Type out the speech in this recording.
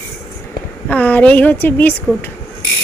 আর এই হচ্ছে বিস্কুট।